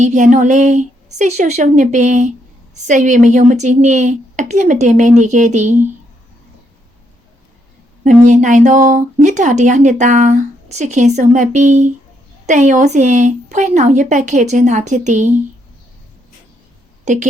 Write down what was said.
ပြန်တော့လေစိတ်ရှုပ်ရှုပ်နှင့်ပင်ဆက်၍မယုံမကြည်နှင့်အပြစ်မတင်ဘဲနေခဲ့သည်။မမြင်နိုင်သောမေတ္တာတရားနှင့်သာချစ်ခင်စုံမှတ်ပြီးတန်ရောစဉ်ဖွဲ့နှောင်ရစ်ပတ်ခဲ့ခြင်းသာဖြစ်သည်။တက